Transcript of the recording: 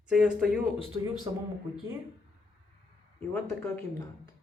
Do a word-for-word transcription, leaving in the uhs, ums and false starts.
Це я стою, стою в самому куті, і от така кімната.